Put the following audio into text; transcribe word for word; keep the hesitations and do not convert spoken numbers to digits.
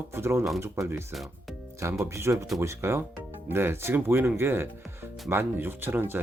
부드러운 왕족발도 있어요. 자, 한번 비주얼부터 보실까요? 네, 지금 보이는 게 만 육천 원짜리.